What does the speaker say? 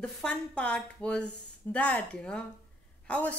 The fun part was that, how was